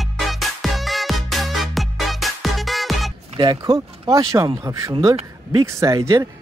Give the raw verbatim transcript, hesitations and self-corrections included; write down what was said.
দেখো, অসম্ভব সুন্দর বিগ সাইজের।